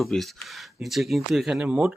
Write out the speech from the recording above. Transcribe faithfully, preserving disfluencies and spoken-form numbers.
Piece. নিচে কিন্তু এখানে মোট।